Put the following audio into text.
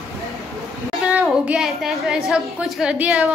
अपना हो गया है, सब कुछ कर दिया है।